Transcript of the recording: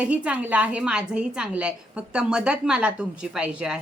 चांगलं आहे, माझंही चांगलं आहे, फक्त मदत मला तुमची पाहिजे आहे.